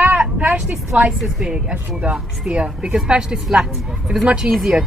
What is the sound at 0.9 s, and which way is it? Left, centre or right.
A woman's voice, right.